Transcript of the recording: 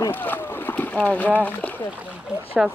Ага. Сейчас.